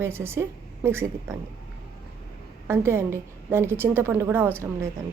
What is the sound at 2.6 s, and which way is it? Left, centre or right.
A woman's voice, centre.